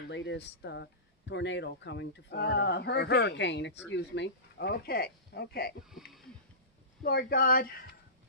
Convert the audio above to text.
Latest tornado coming to Florida. Or hurricane. Hurricane, excuse me. Okay. Lord God,